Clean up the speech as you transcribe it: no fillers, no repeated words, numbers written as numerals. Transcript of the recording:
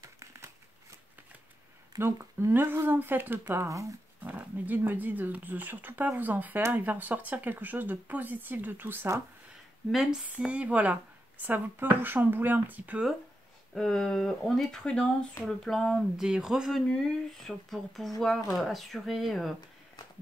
Donc, ne vous en faites pas. Hein. Voilà, mes guides me disent de surtout pas vous en faire. Il va ressortir quelque chose de positif de tout ça. Même si, voilà, ça peut vous chambouler un petit peu. On est prudent sur le plan des revenus pour pouvoir assurer